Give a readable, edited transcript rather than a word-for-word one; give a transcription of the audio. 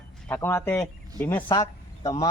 ঠাকুমার হাতে ডিমের শাক। তো মা।